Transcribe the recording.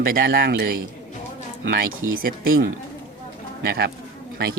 ไปด้านล่างเลย My Key Setting นะครับ My Key